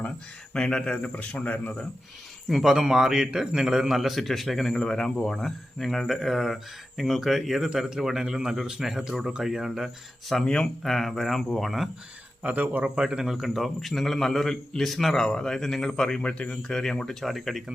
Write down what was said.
മെയിനായിട്ട് അതിന് പ്രശ്നം ഉണ്ടായിരുന്നത്. അപ്പോൾ അത് മാറിയിട്ട് നിങ്ങളൊരു നല്ല സിറ്റുവേഷനിലേക്ക് നിങ്ങൾ വരാൻ പോവാണ്. നിങ്ങൾക്ക് ഏത് തരത്തിൽ വേണമെങ്കിലും നല്ലൊരു സ്നേഹത്തിലോട്ട് കഴിയാനുള്ള സമയം വരാൻ പോവാണ്. അത് ഉറപ്പായിട്ട് നിങ്ങൾക്കുണ്ടാവും. പക്ഷെ നിങ്ങൾ നല്ലൊരു ലിസണർ ആവുക. അതായത് നിങ്ങൾ പറയുമ്പോഴത്തേക്കും കയറി അങ്ങോട്ട് ചാടിക്കടിക്കുന്ന.